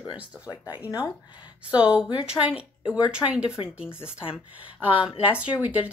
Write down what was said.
And stuff like that, you know? So we're trying different things this time. Last year we did.